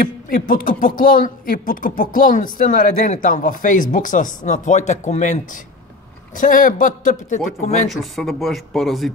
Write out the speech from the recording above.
И подкопоклонниците наредени там във Фейсбук на твоите коменти. Те, бъд тъпите ти коменти. Твоите са да бъдеш паразит.